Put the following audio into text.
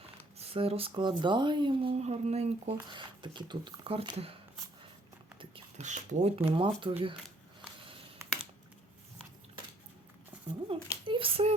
Все розкладаємо гарненько. Такі тут карти, такі теж плотні, матові. І все.